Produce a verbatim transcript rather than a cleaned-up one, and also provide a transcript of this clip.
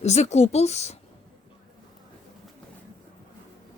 The Kooples.